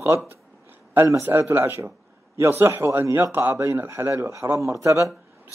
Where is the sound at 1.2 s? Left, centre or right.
Right.